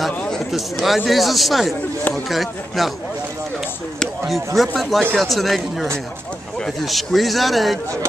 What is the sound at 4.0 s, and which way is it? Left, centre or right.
Speech, centre.